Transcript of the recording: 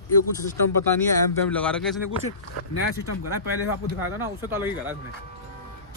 ये कुछ सिस्टम पता नहीं है, एम वेम लगा रखा है इसने, कुछ नया सिस्टम करा है। पहले आपको दिखाया था ना, उससे तो अलग ही करा इसने।